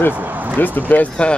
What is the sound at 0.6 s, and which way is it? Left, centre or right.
Speech, left.